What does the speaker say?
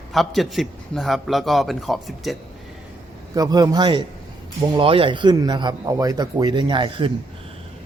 ทับ70นะครับ แล้วก็เป็นขอบ 17 ก็เพิ่มให้ วงล้อใหญ่ขึ้นนะครับ เอาไว้ตะกุยได้ง่ายขึ้น